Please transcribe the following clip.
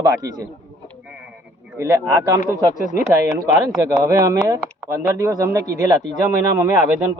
બાકી છે. એટલે આ કામ તો સક્સેસ નહીં થાય. એનું કારણ છે કે હવે અમે 15 દિવસ અમને કીધેલા, ત્રીજા મહિનામાં અમે આવેદન.